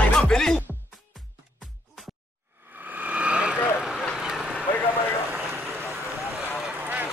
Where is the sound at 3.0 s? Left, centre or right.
Right.